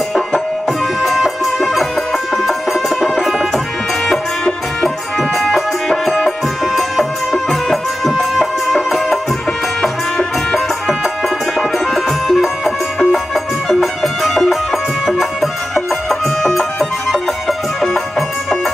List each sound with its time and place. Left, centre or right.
0.7 s music: centre
4.8 s music: centre